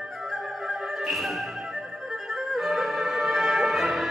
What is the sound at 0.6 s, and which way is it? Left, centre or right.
Music, centre.